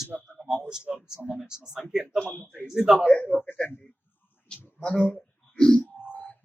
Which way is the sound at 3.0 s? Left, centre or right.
Left.